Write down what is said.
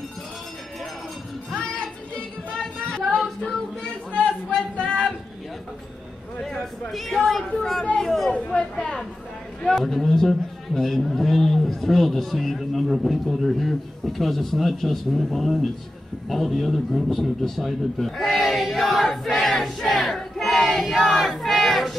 I have to dig in my mouth. Don't do business with them. Don't do business with them. Organizer. I'm really thrilled to see the number of people that are here because it's not just MoveOn, it's all the other groups who've decided to pay your fair share. Pay your fair